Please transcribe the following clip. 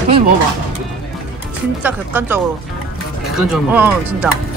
그냥 먹어봐. 진짜 객관적으로. 객관적으로. 어, 진짜.